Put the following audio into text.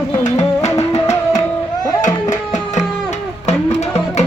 అన్నా.